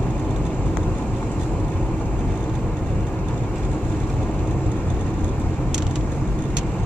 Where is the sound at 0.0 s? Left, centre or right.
Left.